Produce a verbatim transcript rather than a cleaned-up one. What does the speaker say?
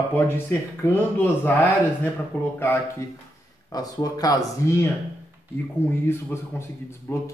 Pode ir cercando as áreas, né, para colocar aqui a sua casinha e com isso você conseguir desbloquear.